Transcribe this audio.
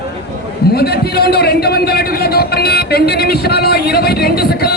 మొదటి రౌండ్ 200 అడుగుల దూరాన్ని 2 నిమిషాల 22 సెకండ్ల.